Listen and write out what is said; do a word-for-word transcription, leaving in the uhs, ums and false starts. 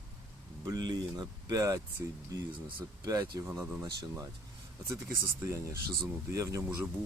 Блін, опять цей бізнес, опять його надо начинать. А це таке состояние шизануте. Я в ньому вже був.